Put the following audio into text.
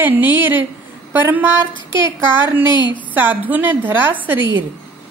नीर, परमार्थ के कारणे साधु ने धरा शरीर।